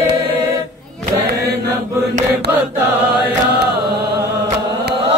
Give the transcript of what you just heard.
ज़ैनब ने बताया।